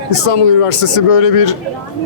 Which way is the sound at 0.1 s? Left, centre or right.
Left.